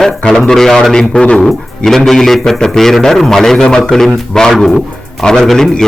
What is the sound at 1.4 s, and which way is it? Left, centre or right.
A man's voice, centre.